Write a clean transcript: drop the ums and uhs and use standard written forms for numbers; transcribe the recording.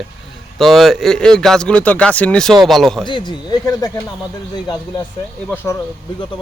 তো এই গাছগুলি তো গাছের নিচেও ভালো হয়। জি জি, এখানে দেখেন আমাদের যে গাছগুলো আছে, এবছর বিগত।